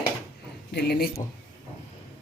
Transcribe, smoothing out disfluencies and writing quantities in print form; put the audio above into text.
ঢেলে নিচ্ছি।